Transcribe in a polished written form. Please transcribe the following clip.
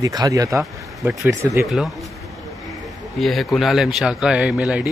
दिखा दिया था, बट फिर से देख लो। ये है कुणाल एम शाह का email ID।